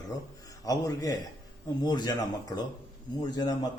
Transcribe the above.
ಅವ್ರಿಗೆ ಮೂರು ಜನ ಮಕ್ಕಳು. ಮೂರು ಜನ ಮಕ್ಕಳು.